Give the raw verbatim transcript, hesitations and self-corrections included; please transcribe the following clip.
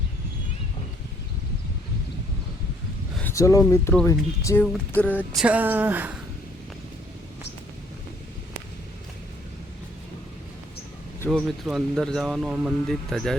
ચલો મિત્રો, હવે નીચે ઉતરે છા. જો મિત્રો, અંદર જવાનું આ મંદિર ધજા.